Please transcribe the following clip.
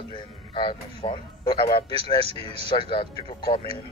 Been fun. So our business is such that people come in.